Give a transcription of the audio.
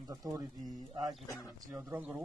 Fondatori di Agri Geodrone Group.